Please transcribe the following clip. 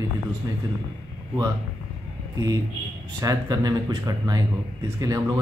थी, तो उसमें फिर हुआ कि शायद करने में कुछ कठिनाई हो, इसके लिए हम लोगों।